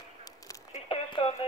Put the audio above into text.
Przyspieszony.